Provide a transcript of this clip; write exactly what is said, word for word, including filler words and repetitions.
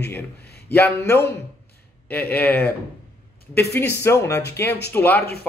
Dinheiro. E a não é, é, definição, né, de quem é o titular de fato.